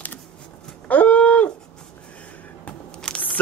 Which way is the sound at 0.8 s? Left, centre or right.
Left.